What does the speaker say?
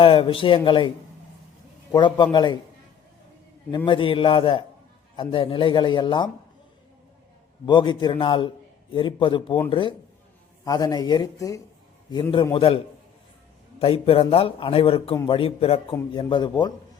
விஷயங்களை, குழப்பங்களை, நிம்மதி இல்லாத அந்த நிலைகளை எல்லாம் போகி திருநாள் எரிப்பது போன்று அதனை எரித்து இன்று முதல் தை பிறந்தால் அனைவருக்கும் வழி பிறக்கும் என்பது போல்.